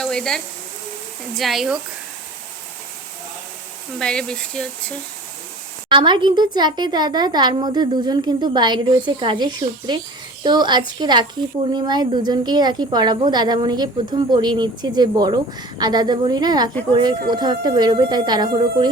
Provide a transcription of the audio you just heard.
Weather যাই হোক, বাইরে বৃষ্টি হচ্ছে। আমার কিন্তু চারটে দাদা, তার মধ্যে দুজন কিন্তু বাইরে রয়েছে কাজের সূত্রে। তো আজকে রাখি পূর্ণিমায় দুজনকেই রাখি পরাবো। দাদামণিকে প্রথম পরিয়ে নিচ্ছি যে বড়, আর দাদামণি না রাখি পরে কোথাও একটা বেরোবে, তাই তাড়াহুড়ো করে।